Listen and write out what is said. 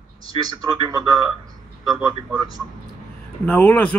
Svi se trudimo da vodimo računa. Na ulazu.